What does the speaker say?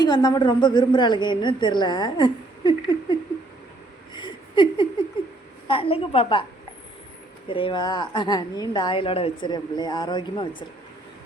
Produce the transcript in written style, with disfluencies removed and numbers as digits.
வந்தால் மட்டும் ரொம்ப விரும்புகிறாளுங்க, என்னன்னு தெரில. அழகு பாப்பா. இறைவா, நீண்ட ஆயுளோட வச்சிரு என் பிள்ளைய, ஆரோக்கியமாக வச்சிரு.